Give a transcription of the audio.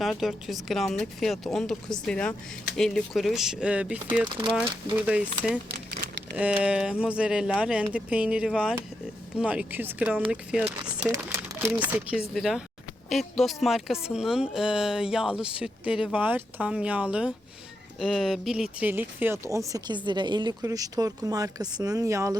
400 gramlık fiyatı 19 lira 50 kuruş bir fiyatı var. Burada ise mozzarella rende peyniri var. Bunlar 200 gramlık, fiyatı ise 28 lira. Et Dost markasının yağlı sütleri var. Tam yağlı 1 litrelik fiyatı 18 lira 50 kuruş. Torku markasının yağlı